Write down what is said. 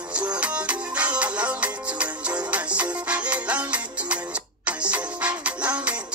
Allow me to enjoy myself. Allow me to enjoy myself. Allow me.